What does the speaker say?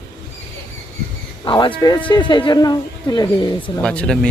আওয়াজ পেয়েছি, সেই জন্য তুলে নিয়ে গেছিলাম। বাচ্চাটা মেয়ে।